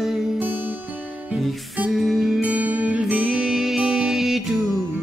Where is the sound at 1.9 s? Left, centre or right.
Centre.